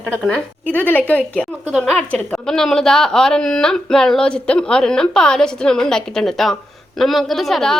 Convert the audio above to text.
എടുക്കണേ. ഇത് ഇതിലേക്ക് ഒഴിക്കുക. നമുക്ക് ഇതൊന്ന് അടിച്ചെടുക്കാം. അപ്പം നമ്മളിതാ ഒരെണ്ണം വെള്ളം വെച്ചിട്ടും ഒരെണ്ണം പാൽ വെച്ചിട്ടും നമ്മൾ ഉണ്ടാക്കിയിട്ടുണ്ട് കേട്ടോ. നമുക്കിത്.